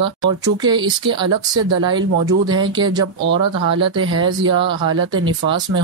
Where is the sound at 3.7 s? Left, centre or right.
Right.